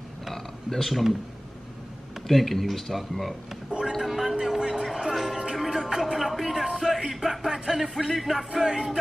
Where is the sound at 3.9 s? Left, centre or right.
Centre.